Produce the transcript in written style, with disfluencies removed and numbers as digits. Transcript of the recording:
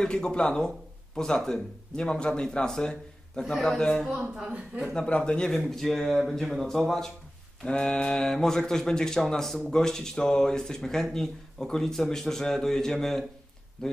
Wielkiego planu, poza tym nie mam żadnej trasy. Tak naprawdę nie wiem, gdzie będziemy nocować. Może ktoś będzie chciał nas ugościć, to jesteśmy chętni. Okolice myślę, że dojedziemy.